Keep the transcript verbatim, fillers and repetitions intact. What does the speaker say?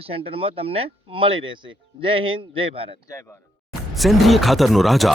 સેન્ટરમાં તમને મળી રહેશે. જય હિન્દ, જય ભારત. જય ભારત. સેન્દ્રિય ખાતરનો રાજા.